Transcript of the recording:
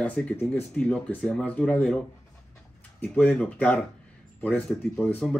Hace que tenga estilo, que sea más duradero, y pueden optar por este tipo de sombrero.